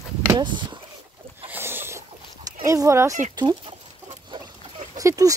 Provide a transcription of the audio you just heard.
Bref. Et voilà, c'est tout. C'est tout.